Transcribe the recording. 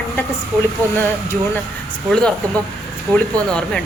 പണ്ടൊക്കെ സ്കൂളിൽ പോകുന്ന ജൂൺ സ്കൂൾ തുറക്കുമ്പോൾ സ്കൂളിൽ പോകുന്ന ഓർമ്മയുണ്ട്.